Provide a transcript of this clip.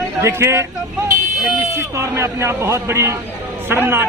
देखिए, ये निश्चित तौर में अपने आप बहुत बड़ी शर्मनाक।